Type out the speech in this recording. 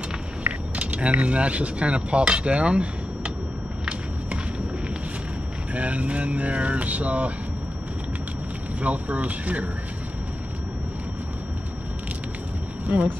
And then that just kind of pops down. And then there's Velcros here. Oh, looks